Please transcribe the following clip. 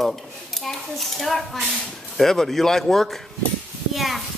That's a short one. Eva, do you like work? Yeah.